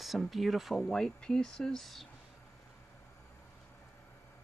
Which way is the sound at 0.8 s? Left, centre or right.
Centre.